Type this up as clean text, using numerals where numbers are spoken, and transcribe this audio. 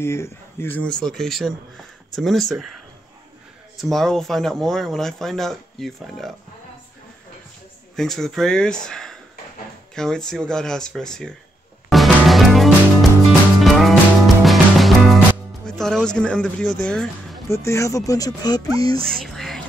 Using this location to minister. Tomorrow we'll find out more, and when I find out, you find out. Thanks for the prayers. Can't wait to see what God has for us here. I thought I was going to end the video there, but they have a bunch of puppies.